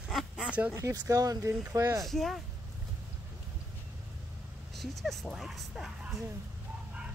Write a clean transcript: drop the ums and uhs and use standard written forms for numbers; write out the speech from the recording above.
Still keeps going, didn't quit. Yeah. She just likes that. Yeah.